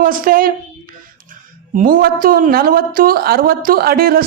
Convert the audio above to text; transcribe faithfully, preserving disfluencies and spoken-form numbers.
ವ್ಯವಸ್ಥೆ, ಮೂವತ್ತು, ನಲವತ್ತು, ಅರವತ್ತು ಅಡಿ.